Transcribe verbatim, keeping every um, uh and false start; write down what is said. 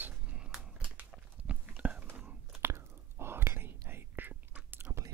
Um, Hartley H, I believe.